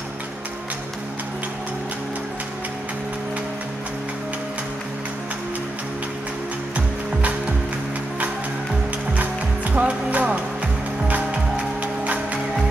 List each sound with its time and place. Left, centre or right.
9.1 s music: right